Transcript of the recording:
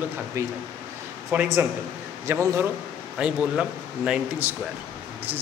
থাকবেই থাকবে। For example, যেমন ধরো আমি বললাম 19 square, this is.